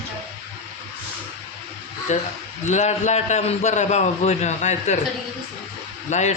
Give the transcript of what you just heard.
तर light light आहे म्हणून बरं आहे बाबा बहीण, नाही तर लाईट.